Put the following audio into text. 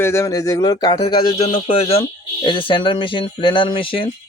পেয়ে যাবেন। এই যেগুলো কাঠের কাজের জন্য প্রয়োজন, এই যে sender machine, planar machine.